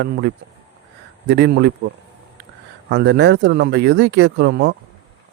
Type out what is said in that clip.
கண் முழிப்போம், திடீர்னு முழிப்பு வரும். அந்த நேரத்தில் நம்ம எது கேட்குறோமோ.